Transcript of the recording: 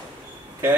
Okay?